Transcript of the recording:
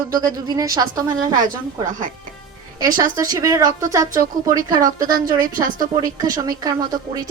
উদ্যোগে দুদিনের স্বাস্থ্য মেলার আয়োজন করা হয়। এই স্বাস্থ্য শিবিরে রক্তচাপ, চক্ষু পরীক্ষা, রক্তদান জরিপ, স্বাস্থ্য পরীক্ষা সমীক্ষার মতো 20টি।